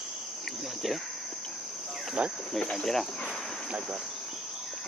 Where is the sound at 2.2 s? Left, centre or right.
Right.